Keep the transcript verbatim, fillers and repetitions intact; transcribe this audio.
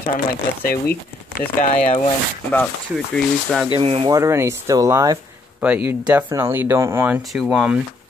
Time, like let's say a week. This guy, I went about two or three weeks without giving him water and he's still alive. But you definitely don't want to um.